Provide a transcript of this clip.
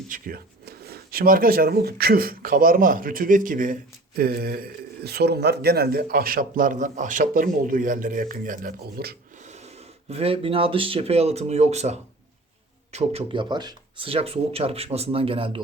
Çıkıyor. Şimdi arkadaşlar bu küf, kabarma, rütubet gibi sorunlar genelde ahşapların olduğu yerlere yakın yerlerde olur. Ve bina dış cephe yalıtımı yoksa çok çok yapar. Sıcak soğuk çarpışmasından genelde.